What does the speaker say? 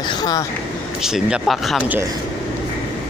哈，全日白卡住。